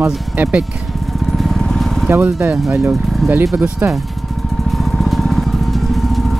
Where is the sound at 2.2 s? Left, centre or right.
Right.